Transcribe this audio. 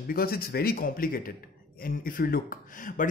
Because it's very complicated and if you look, but.